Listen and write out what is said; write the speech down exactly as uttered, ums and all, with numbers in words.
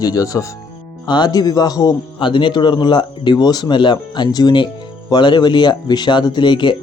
Joseph. ആദ്യ വിവാഹവും അതിനെ തുടർന്നുള്ള ഡിവോഴ്സുമെല്ലാം അഞ്ജുവിനെ വളരെ വലിയ വിഷാദത്തിലേക്ക്.